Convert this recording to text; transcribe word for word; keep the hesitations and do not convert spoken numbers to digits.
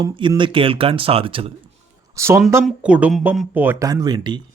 ഇന്ന് കേൾക്കാൻ സാധിച്ചത്. സ്വന്തം കുടുംബം പോറ്റാൻ വേണ്ടി.